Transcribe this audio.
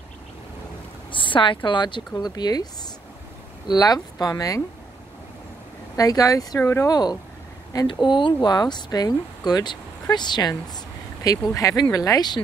Psychological abuse, love bombing. They go through it all, and all whilst being good Christians. People having relationships.